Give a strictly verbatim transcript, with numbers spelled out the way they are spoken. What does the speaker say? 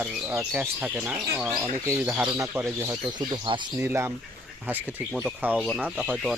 Cash থাকে না। অনেকেই ধারণা করে যে হয়তো শুধু হাঁস নিলাম, হাঁসকে ঠিকমতো খাওয়াবো না, তা হয়তো।